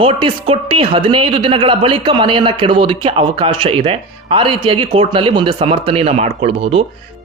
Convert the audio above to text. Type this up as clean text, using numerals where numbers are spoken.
Notice ಕೊಟ್ಟು 15 ದಿನಗಳ ಬಳಿಕ ಮನೆಯನ್ನ ಕೆಡವೋದಕ್ಕೆ ಅವಕಾಶ ಇದೆ. ಆ ರೀತಿಯಾಗಿ ಕೋರ್ಟ್ನಲ್ಲಿ ಮುಂದೆ ಸಮರ್ಥನೆಯನ್ನ ಮಾಡ್ಕೊಳ್ಬಹುದು.